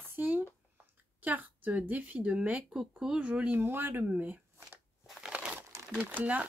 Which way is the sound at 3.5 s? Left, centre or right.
Right.